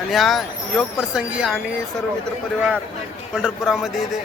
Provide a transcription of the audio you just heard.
आणि ह्या योग प्रसंगी आम्ही सर्व मित्र परिवार पंढरपुरामध्ये.